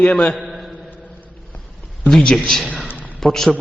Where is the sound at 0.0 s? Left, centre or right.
Left.